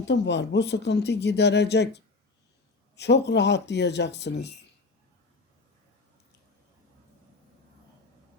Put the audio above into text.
Var. Bu sıkıntı giderecek. Çok rahatlayacaksınız.